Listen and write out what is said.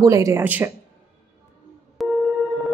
બોલાઈ રહ્યા છે.